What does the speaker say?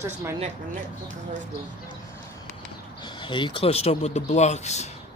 Stretch my neck. My neck fucking hurts, bro. Yeah, you clutched up with the blocks.